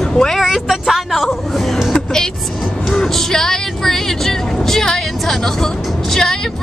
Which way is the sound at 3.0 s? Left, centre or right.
Centre.